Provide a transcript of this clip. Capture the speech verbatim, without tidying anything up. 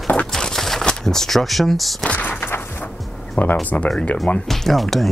Instructions. Well, that wasn't a very good one. Oh, dang.